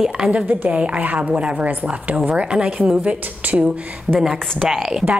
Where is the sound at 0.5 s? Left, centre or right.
Right.